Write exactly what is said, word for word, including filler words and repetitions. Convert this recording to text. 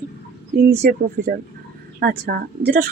ইংলিশের প্রফেসর। আচ্ছা, যেটা।